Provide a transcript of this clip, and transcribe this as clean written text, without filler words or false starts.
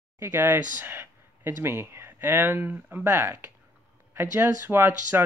Hey guys, it's me, and I'm back. I just watched